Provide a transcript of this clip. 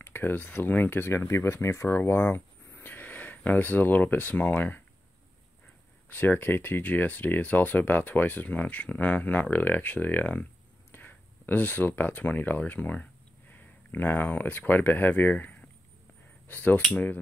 Because the Link is going to be with me for a while. Now this is a little bit smaller. CRKT GSD is also about twice as much. Not really, actually. This is about $20 more. Now it's quite a bit heavier. Still smooth.